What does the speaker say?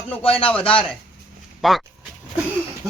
નું કોઈ ના વધારે.